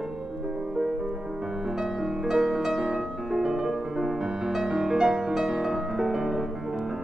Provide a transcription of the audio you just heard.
(no speech)